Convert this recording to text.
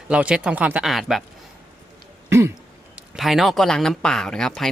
เราเช็ดทำความสะอาดแบบ ภายนอกก็ล้างน้ำเปล่านะครับภาย